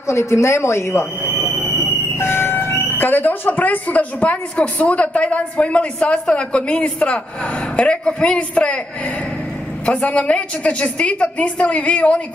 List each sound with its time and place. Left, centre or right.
0.1 s speech: left
1.3 s a sound: right
2.1 s vehicle: left
3.0 s a woman's voice: left
9.8 s a woman's voice: left